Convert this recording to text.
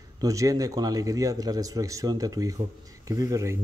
nos llene con la alegría de la resurrección de tu Hijo, que vive y reina.